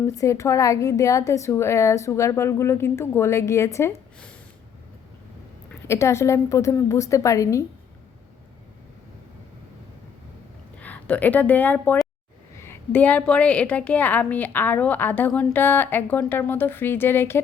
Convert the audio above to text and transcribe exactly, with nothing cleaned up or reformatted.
Set হওয়ার আগেই দেওয়াতে সুগার বলগুলো কিন্তু গলে গিয়েছে। এটা আসলে আমি প্রথমে বুঝতে পারিনি। তো এটা দেওয়ার পরে দেওয়ার পরে এটাকে আমি আরও আধা ঘন্টা এক ঘন্টার মতো ফ্রিজে রেখে।